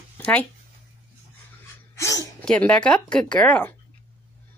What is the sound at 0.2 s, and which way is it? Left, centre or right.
Speech, centre.